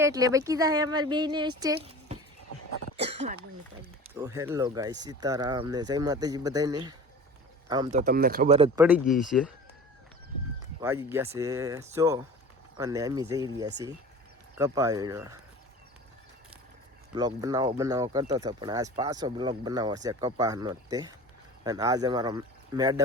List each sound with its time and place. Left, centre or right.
0.0 s speech: centre
4.1 s speech: centre
7.9 s speech: right
8.8 s speech: centre
10.8 s speech: centre
17.2 s speech: centre